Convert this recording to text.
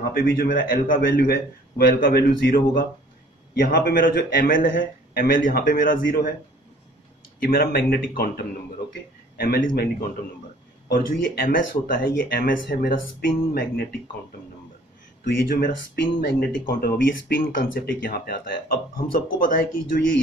पे भी जो मेरा L का वैल्यू है वो L का वैल्यू 0 होगा। यहाँ पे मेरा जो ML है, ML यहाँ पे मेरा 0 है, ये मेरा magnetic quantum number, okay, ML is magnetic quantum number. और जो ये MS होता है, ये MS है मेरा spin magnetic quantum number. तो ये जो मेरा spin magnetic quantum, अब ये स्पिन कंसेप्ट एक यहाँ पे आता है। अब हम सबको पता है कि जो ये